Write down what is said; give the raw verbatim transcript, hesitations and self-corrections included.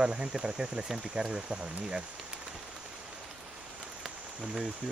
A la gente para qué se le hacían picar de estas hormigas. Donde.